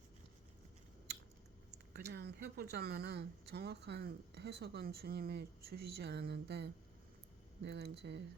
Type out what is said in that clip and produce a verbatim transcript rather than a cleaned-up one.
그냥 해보자면은 정확한 해석은 주님이 주시지 않았는데 내가 이제.